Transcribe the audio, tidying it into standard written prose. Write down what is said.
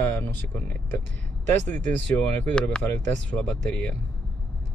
Non si connette. Test di tensione, qui dovrebbe fare il test sulla batteria.